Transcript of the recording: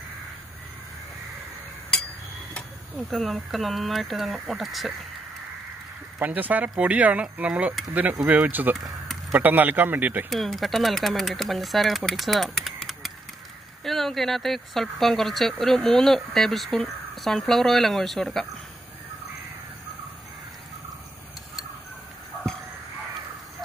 ഇത് നമുക്ക് നന്നായിട്ട് ഇതങ്ങ് ഉടച്ച്, പഞ്ചസാര പൊടിയാണ് നമ്മൾ ഇതിന് ഉപയോഗിച്ചത്, പെട്ടെന്ന് അലക്കാൻ വേണ്ടിയിട്ടേ. പെട്ടെന്ന് അലക്കാൻ വേണ്ടിയിട്ട് പഞ്ചസാര പൊടിച്ചതാണ്. ഇനി നമുക്ക് ഇതിനകത്തേക്ക് സ്വല്പം കുറച്ച് ഒരു 3 table spoon sunflower oil അങ്ങ് ഒഴിച്ചു കൊടുക്കാം.